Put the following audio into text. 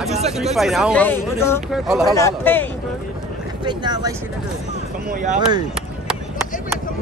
Street fight. I don't. Hold on, hold on, hold on. Fake not like shit, nigga. Come on, y'all.